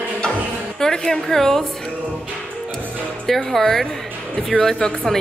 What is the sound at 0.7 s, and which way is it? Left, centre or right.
Speech, centre.